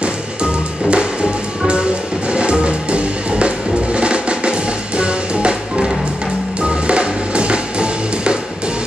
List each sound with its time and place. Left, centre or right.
0.0 s music: right